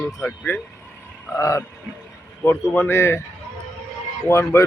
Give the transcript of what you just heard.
থাকবে। আর বর্তমানে one by.